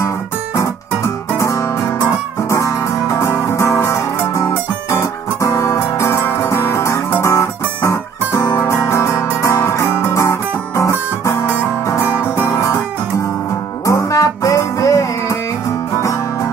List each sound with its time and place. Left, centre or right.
0.6 s music: left
7.2 s guitar: left
8.3 s music: left
13.8 s music: left